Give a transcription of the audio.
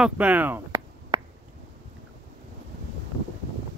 Southbound.